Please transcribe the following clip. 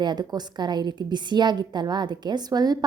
ಅದಕ್ಕೋಸ್ಕರ ಈ ರೀತಿ ಬಿಸಿಯಾಗಿತ್ತಲ್ವ, ಅದಕ್ಕೆ ಸ್ವಲ್ಪ.